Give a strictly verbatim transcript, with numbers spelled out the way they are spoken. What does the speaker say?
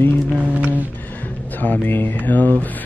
Tommy Hilfiger.